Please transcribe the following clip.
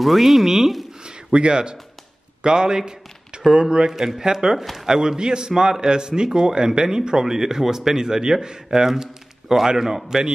Creamy. We got garlic, turmeric and pepper. I will be as smart as Nico and Benny. Probably it was Benny's idea. Or I don't know. Benny.